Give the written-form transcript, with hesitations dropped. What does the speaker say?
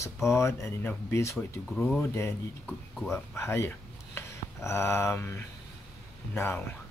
Support and enough base for it to grow, then it could go up higher. Now.